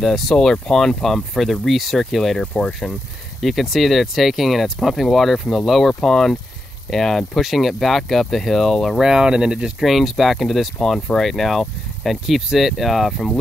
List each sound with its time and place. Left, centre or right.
0.0 s speech: centre
2.3 s speech: centre
3.4 s speech: centre
9.0 s speech: centre
9.8 s speech: centre